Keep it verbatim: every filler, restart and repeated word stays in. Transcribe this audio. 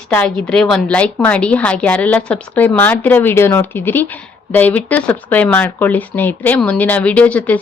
ಇಷ್ಟ ಆಗಿದ್ರೆ ಒಂದು ಲೈಕ್ ಮಾಡಿ. ಹಾಗೆ ಯಾರೆಲ್ಲ ಸಬ್ಸ್ಕ್ರೈಬ್ ಮಾಡ್ದಿರೋ ವಿಡಿಯೋ ನೋಡ್ತಿದ್ದೀರಿ, ದಯವಿಟ್ಟು ಸಬ್ಸ್ಕ್ರೈಬ್ ಮಾಡ್ಕೊಳ್ಳಿ ಸ್ನೇಹಿತರೆ. ಮುಂದಿನ ವಿಡಿಯೋ ಜೊತೆ.